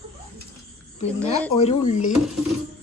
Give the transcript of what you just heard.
പിന്നെ ഒരു ഉള്ളി.